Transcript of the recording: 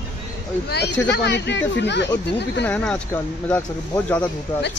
अच्छे से पानी पीते फिर निकले। और धूप इतना है ना आजकल, मजाक से बहुत ज़्यादा धूप है आज।